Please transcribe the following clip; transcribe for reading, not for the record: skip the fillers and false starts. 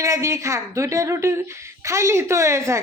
দিয়ে খাক, দুইটা রুটি খাইলেই তো হয়ে যায়।